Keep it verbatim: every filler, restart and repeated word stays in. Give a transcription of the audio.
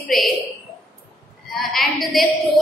Prey, uh, and they throw.